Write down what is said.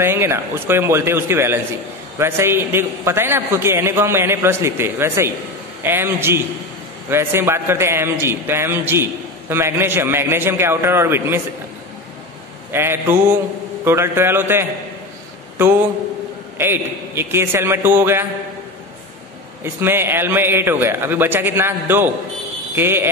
रहेंगे ना उसको हम बोलते हैं उसकी वैलेंसी। वैसे ही देख, पता है ना आपको कि Na को हम Na+ लिखते हैं, वैसे ही Mg, वैसे ही बात करते हैं Mg, तो Mg तो मैग्नीशियम, मैग्नीशियम के आउटर ऑर्बिट में 2 टोटल 12 होते हैं, 2 8, ये के सेल में 2 हो गया, इसमें L में 8 हो गया, अभी बचा कितना 2, के।